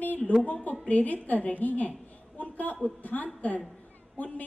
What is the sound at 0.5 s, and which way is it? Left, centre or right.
A woman's voice, left.